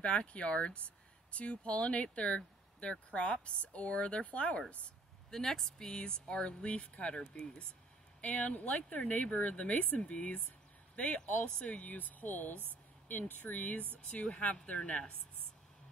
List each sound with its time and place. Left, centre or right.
0.0 s speech: left
5.3 s speech: centre